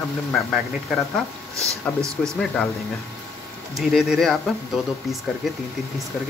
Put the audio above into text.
हमने मैरिनेट करा था, अब इसको इसमें डाल देंगे। धीरे धीरे आप दो दो पीस करके, तीन तीन पीस करके।